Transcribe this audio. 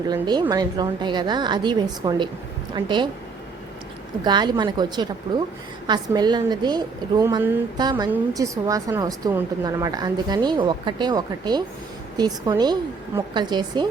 అండి, మన ఇంట్లో ఉంటాయి కదా, అది వేసుకోండి. అంటే గాలి మనకు వచ్చేటప్పుడు ఆ స్మెల్ అనేది రూమ్ అంతా మంచి సువాసన వస్తూ ఉంటుందన్నమాట. అందుకని ఒకటి తీసుకొని ముక్కలు చేసి.